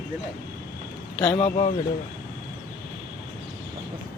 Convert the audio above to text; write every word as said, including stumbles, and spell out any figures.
Time up video.